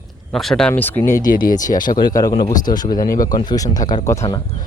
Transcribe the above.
নকশাটা আমি স্ক্রিনেই দিয়ে দিয়েছি, আশা করি কারো কোনো বুঝতে অসুবিধা নেই বা কনফিউশন থাকার কথা না।